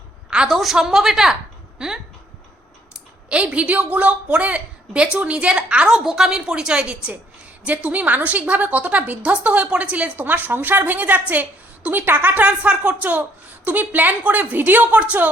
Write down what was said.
আদৌ সম্ভব এটা? হুম? এই ভিডিওগুলো করে বেচু নিজের আরও বোকামির পরিচয় দিচ্ছে যে তুমি মানসিকভাবে কতটা বিধ্বস্ত হয়ে পড়েছিলে, তোমার সংসার ভেঙে যাচ্ছে, তুমি টাকা ট্রান্সফার করছো, তুমি প্ল্যান করে ভিডিও করছো।